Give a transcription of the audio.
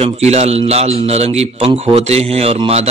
चमकीला लाल नारंगी पंख होते हैं और मादा।